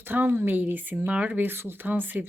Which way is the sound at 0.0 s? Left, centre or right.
Right.